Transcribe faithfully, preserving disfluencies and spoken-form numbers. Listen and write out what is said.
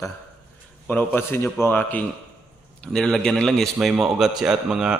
Kung napapansin nyo po ang aking nilalagyan ng langis, may mga ugat siya at mga.